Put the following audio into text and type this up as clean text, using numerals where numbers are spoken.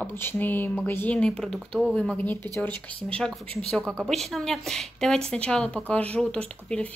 Обычные магазины, продуктовый, Магнит, Пятерочка, Семишагофф. В общем, все как обычно у меня. Давайте сначала покажу то, что купили в